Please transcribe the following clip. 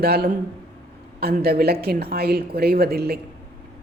இருந்தாலும் அந்த விளக்கின் ஆயுள் குறைவதில்லை.